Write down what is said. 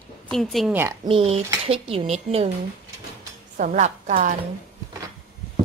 จริงๆ เนี่ยมีทริคอยู่นิดนึง สำหรับการ